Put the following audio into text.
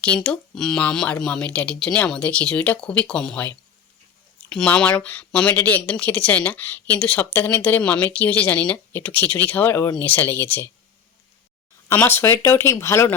কিন্তু মাম আর মামের ড্যাডির জন্য আমাদের খিচুড়িটা খুবই কম হয়। মাম আর মামের ড্যাডি একদম খেতে চায় না, কিন্তু সপ্তাহখানেক ধরে মামের কী হয়েছে জানি না, একটু খিচুড়ি খাওয়ার ওর নেশা লেগেছে। আমার শরীরটাও ঠিক ভালো না।